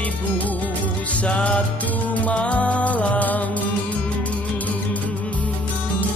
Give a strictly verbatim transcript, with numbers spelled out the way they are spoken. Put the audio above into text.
Seribu satu malam.